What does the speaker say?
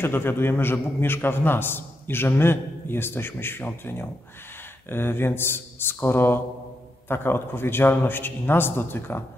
Dowiadujemy, że Bóg mieszka w nas i że my jesteśmy świątynią. Więc skoro taka odpowiedzialność i nas dotyka,